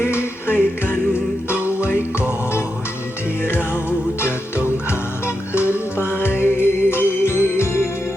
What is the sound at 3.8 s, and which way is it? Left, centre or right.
Music, left.